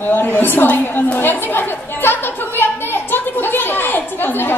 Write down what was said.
悪いです。やってみましょう。ちゃんと曲やって。ちゃんと曲やって、ちょっとね。